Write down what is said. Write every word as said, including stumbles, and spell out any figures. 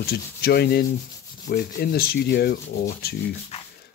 To join in with in the studio or to